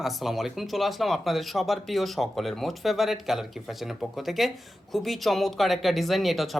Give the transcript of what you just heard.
আসসালামু আলাইকুম, চলে আসলাম আপনাদের সবার প্রিয় সকলের most favourite colour কি ফ্যাশনের পক্ষ থেকে। খুবই চমৎকার একটা ডিজাইন নিয়ে। এটা হচ্ছে।